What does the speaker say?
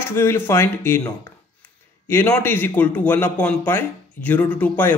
We will find a naught. A naught is equal to 1 upon pi 0 to 2 pi.